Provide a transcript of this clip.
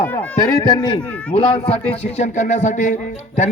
तरी त्यांनी मुलांसाठी शिक्षण करण्यासाठी त्यांनी.